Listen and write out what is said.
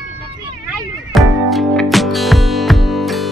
Tapi malu.